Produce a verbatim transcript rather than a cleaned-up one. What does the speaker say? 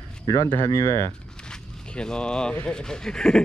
You don't want to help me where? Okay lor.